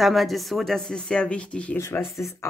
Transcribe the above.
Sagen wir das so, dass es sehr wichtig ist, was das